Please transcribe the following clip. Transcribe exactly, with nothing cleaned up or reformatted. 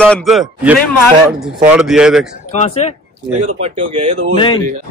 ये फाड़, फाड़ दिया है देख। कहाँ से? ये तो पट्टे हो गया, ये तो वो नहीं।